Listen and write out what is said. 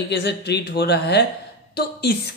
तरीके से ट्रीट हो रहा है, तो इस।